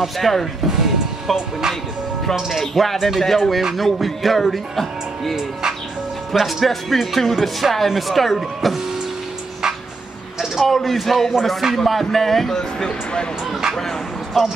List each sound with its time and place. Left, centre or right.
0.0 s speech: centre
0.7 s music: centre
2.6 s speech: centre
5.3 s speech: centre
6.3 s speech: centre
10.6 s speech: centre
12.5 s speech: centre
13.5 s speech: centre